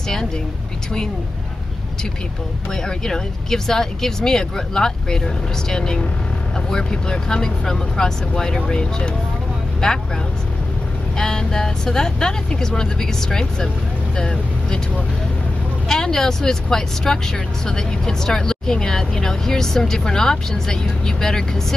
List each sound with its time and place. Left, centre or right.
2.7 s speech: centre
11.1 s speech: centre
15.9 s speech: centre